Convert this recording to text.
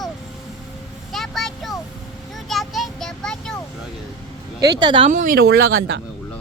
잡아줘. 주작에 잡아줘. 일단 나무 위로 올라간다. 나무에 올라가.